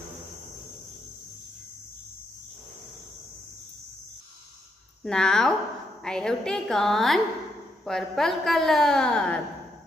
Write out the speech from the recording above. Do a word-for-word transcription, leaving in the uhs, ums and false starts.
Now I have taken purple color.